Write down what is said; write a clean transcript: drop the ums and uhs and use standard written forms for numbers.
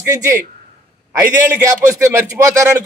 5 ఏళ్ళు గ్యాప్ వస్తే మర్చిపోతారని.